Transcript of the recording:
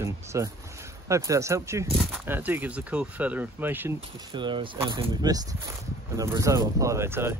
So hopefully that's helped you. Do give us a call for further information if you feel there is anything we've missed. The number is 01580.